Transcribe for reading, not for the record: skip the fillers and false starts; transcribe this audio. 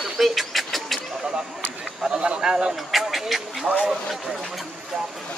ពីអត់បានដើរឡើយ។